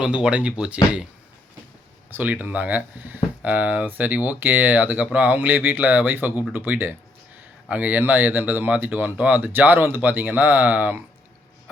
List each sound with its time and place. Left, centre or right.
0.0 s speech: centre
2.0 s speech: right